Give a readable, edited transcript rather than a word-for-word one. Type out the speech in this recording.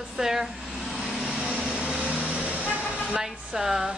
There. Nice.